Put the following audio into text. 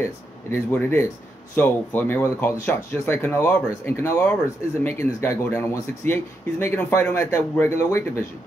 It is what it is. So Floyd Mayweather called the shots, just like Canelo Alvarez. And Canelo Alvarez isn't making this guy go down to 168. He's making him fight him at that regular weight division.